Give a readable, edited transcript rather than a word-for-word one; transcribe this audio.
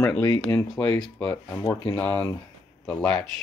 Currently in place, but I'm working on the latch.